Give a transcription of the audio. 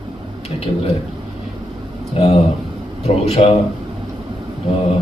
ಯಾಕೆಂದರೆ ಬಹುಶಃ.